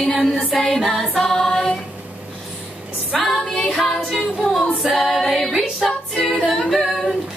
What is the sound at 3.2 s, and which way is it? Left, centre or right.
Music, centre.